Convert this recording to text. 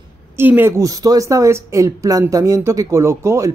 Y me gustó esta vez el planteamiento que colocó el